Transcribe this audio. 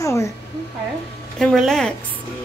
Okay. And relax.